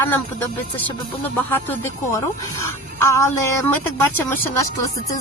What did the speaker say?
Нам подобається, щоб було багато декору, але ми так бачимо, що наш класицизм.